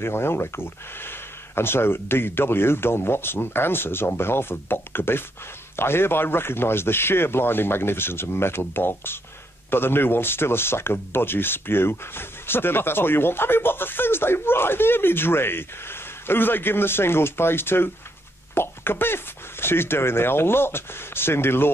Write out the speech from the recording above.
PIL record. And so DW, Don Watson, answers on behalf of Bop Kabiff, I hereby recognise the sheer blinding magnificence of Metal Box, but the new one's still a sack of budgie spew. Still, if that's what you want. I mean, what the things they write, the imagery. Who they giving the singles page to? Bop Kabiff. She's doing the whole lot. Cyndi Lauper.